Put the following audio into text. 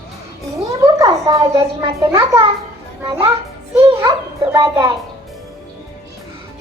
Ini bukan sahaja jimat tenaga, malah sihat untuk badan.